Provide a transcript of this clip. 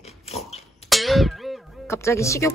갑자기 식욕.